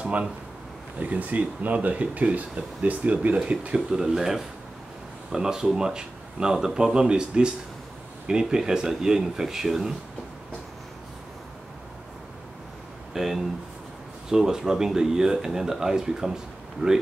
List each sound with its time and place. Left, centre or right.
0.9 s speech: right
3.9 s speech: centre
13.1 s speech: centre
16.8 s speech: right